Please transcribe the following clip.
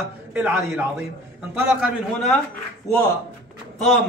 العلي العظيم. انطلق من هنا وقام.